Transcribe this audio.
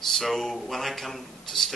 So when I come to